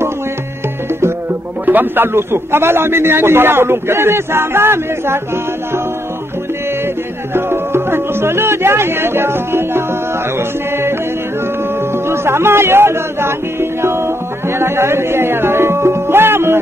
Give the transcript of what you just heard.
Bamsa loso. Baba Lamini ani ya. Kotɔla bolo nkɛse.